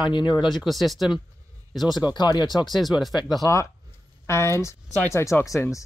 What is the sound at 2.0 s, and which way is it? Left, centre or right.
Speech, left.